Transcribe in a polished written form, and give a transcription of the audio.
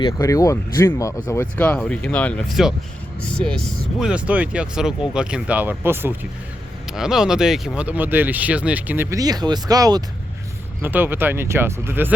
Як Оріон, Джинма заводська, оригінальна, все. Буде стоїть як 40 Кентавр, по суті. Ну, на деякі моделі ще знижки не під'їхали, скаут, на то питання часу. ДТЗ.